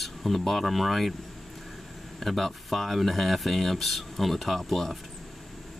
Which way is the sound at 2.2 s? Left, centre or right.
Centre.